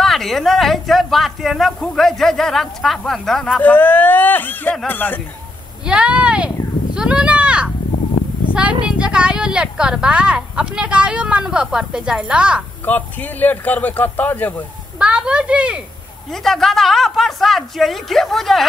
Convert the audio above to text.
गाड़े न रहै छै, बाते न खुगै छै जे रक्षाबंधन अपन ठीके न लगे। ये सुनू ना, सब दिन जका आयो लेट करबै, अपने के आयो मनबऽ पड़तै जाय ला। कथी लेट करबै, कतऽ जेबै? बाबूजी ई तऽ गदहा प्रसाद छियै, ई की बुझै?